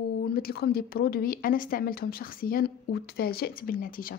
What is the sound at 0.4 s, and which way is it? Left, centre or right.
Speech, left.